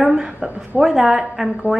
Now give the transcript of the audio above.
But before that, I'm going